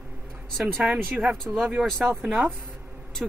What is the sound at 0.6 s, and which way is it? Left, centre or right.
Speech, centre.